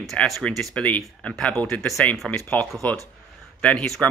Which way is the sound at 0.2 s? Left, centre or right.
Left.